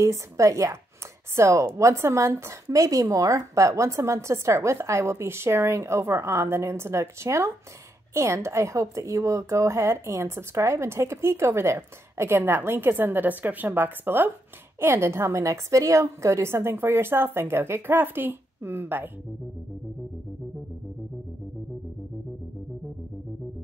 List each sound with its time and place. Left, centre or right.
0.0 s a woman's voice: right